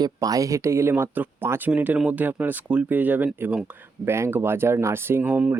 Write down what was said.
পায়ে হেঁটে গেলে মাত্র 5 মিনিটের মধ্যে আপনারা স্কুল পেয়ে যাবেন এবং ব্যাংক, বাজার, নার্সিংহোম।